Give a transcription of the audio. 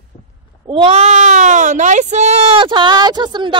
와, 나이스! 잘 쳤습니다.